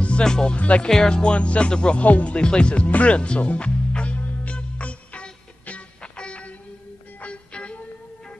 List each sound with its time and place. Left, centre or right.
0.2 s speech: centre
0.6 s speech: left
0.8 s speech: centre
2.0 s speech: left
2.3 s speech: left
4.5 s music: left